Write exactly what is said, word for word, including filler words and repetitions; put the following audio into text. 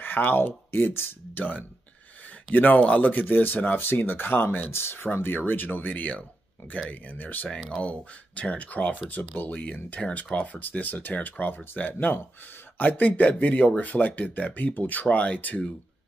How it's done. You know, I look at this and I've seen the comments from the original video, okay, and they're saying, oh, Terence Crawford's a bully and Terence Crawford's this or Terence Crawford's that. No, I think that video reflected that people try to